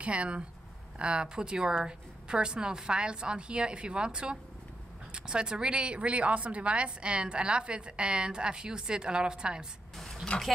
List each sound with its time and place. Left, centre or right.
0.0 s a woman's voice: right